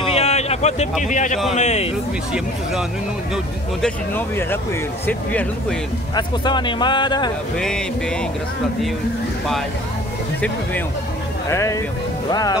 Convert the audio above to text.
Viaja, há quanto tempo que viaja com ele? Eu conheci há muitos anos, não deixo de não viajar com ele, sempre viajando com ele. A excursão animada? Bem, bem, graças a Deus, paz. Sempre venho. É, valeu.